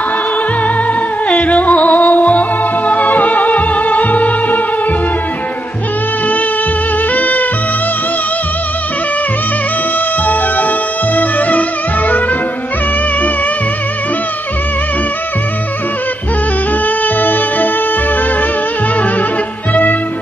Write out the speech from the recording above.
외로워.